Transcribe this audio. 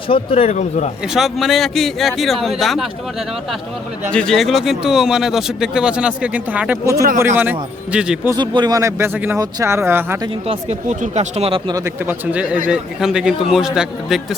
70 এরকম জোড়া। এসব মানে একই একই রকম দাম। জি জি, এগুলো কিন্তু মানে দর্শক দেখতে পাচ্ছেন আজকে কিন্তু হাটে প্রচুর পরিমাণে, জি জি, প্রচুর পরিমাণে বেচা কিনা হচ্ছে। আর হাটে কিন্তু আজকে প্রচুর কাস্টমার আপনারা দেখতে পাচ্ছেন যে এই যে এখান থেকে কিন্তু মোষ দেখতে।